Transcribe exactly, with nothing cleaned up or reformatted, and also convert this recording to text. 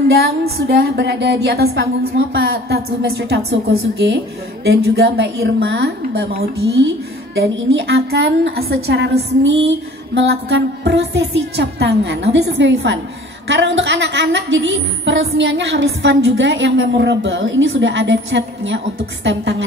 Undang sudah berada di atas panggung semua Pak Tatsu, Mister Tatsuo Kosuge dan juga Mbak Irma, Mbak Maudy, dan ini akan secara resmi melakukan prosesi cap tangan. Now this is very fun. Karena untuk anak-anak jadi peresmiannya harus fun juga yang memorable. Ini sudah ada catnya untuk stamp tangan.